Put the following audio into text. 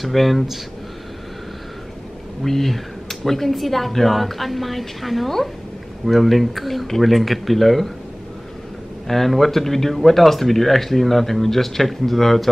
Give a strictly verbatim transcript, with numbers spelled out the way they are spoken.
Event. We what, You can see that yeah. vlog on my channel. We'll link, Link it. We'll link it below. And what did we do? What else did we do? Actually, nothing. We just checked into the hotel.